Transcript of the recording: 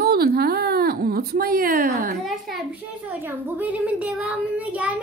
Olun ha, unutmayın. Arkadaşlar bir şey soracağım. Bu bölümün devamını gelme.